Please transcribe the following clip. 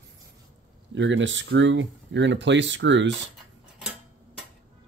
You're going to place screws.